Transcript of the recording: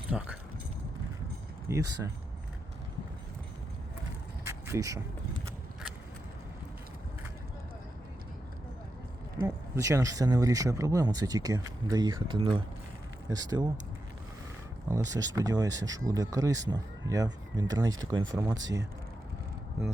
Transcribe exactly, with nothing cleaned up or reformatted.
Так. І все. Тиша. Ну, звичайно, що це не вирішує проблему, це тільки доїхати до С Т О. Але все ж сподіваюся, що буде корисно. Я в інтернеті такої інформації не.